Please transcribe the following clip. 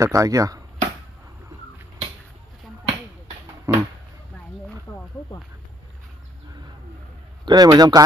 Chặt cái kia. Ừ. Cái này mà trăm cái.